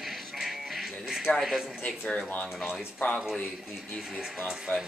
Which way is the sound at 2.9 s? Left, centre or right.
Left.